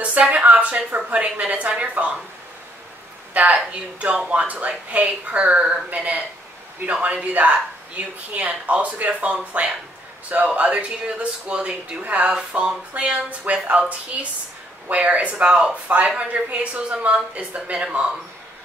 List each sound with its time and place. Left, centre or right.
0.3 s speech: right
3.3 s speech: right